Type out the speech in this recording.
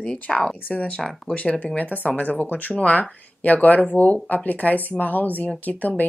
E tchau. O que vocês acharam? Gostei da pigmentação, mas eu vou continuar. E agora eu vou aplicar esse marronzinho aqui também.